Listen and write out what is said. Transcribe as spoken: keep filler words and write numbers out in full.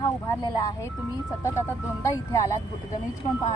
हा उभारलेला आहे. तुम्ही सतत आता दोनदा इथे आलात, जमिनीची पण.